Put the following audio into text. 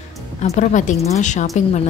அப்புறம் பார்த்திங்கன்னா ஷாப்பிங் பண்ண.